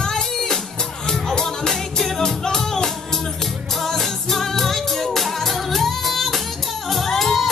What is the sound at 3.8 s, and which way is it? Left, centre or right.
Music, centre.